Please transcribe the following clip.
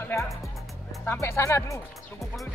Ya. Sampai sana dulu, tunggu peluit.